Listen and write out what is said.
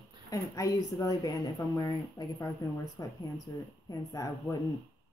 And I use the belly band if I'm wearing, like if I was going to wear sweatpants or pants that I wouldn't.